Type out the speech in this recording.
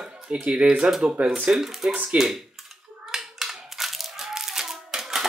एक इरेजर, दो पेंसिल, एक स्केल।